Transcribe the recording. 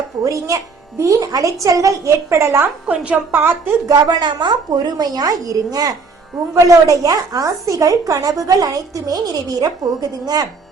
போறீங்க. வீண் அலைச்சல்கள் ஏற்படலாம். கொஞ்சம் பார்த்து கவனமா பொறுமையா இருங்க. உங்களுடைய ஆசைகள் கனவுகள் அனைத்துமே நிறைவேற போகுதுங்க.